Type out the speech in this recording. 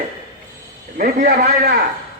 Media ভাইরা।